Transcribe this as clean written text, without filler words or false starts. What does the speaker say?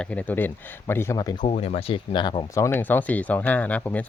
คือในตัวเด่นบางทีเข้ามาเป็นคู่เนี่ยมาเช็คนะครับผม 21 24 25 นะผมเน้น